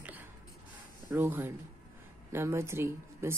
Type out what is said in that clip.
Rohan. Number 3, Mr.